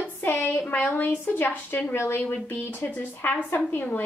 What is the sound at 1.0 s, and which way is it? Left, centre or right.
A woman's voice, left.